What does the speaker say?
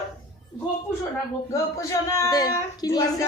গোপু সোনা, গোপু। গোপু সোনা। কি নিয়ে?